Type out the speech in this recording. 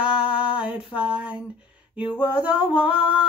I'd find you were the one.